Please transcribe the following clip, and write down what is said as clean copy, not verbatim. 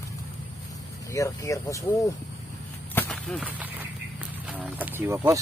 Kir-kir bosku. Mantap jiwa bos.